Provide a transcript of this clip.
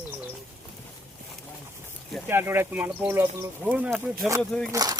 पुढच्या आठवड्यात तुम्हाला बोलू आपण. हो ना, आपलं ठरलं होतं की.